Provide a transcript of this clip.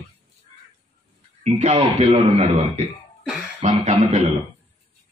ఇంకా ఒక పిల్లోడు ఉన్నాడు మనకి, మన కన్న పిల్లలు.